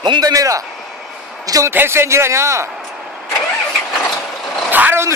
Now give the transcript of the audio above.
농담해라. 이 정도 배스 엔진 아니야. 바로.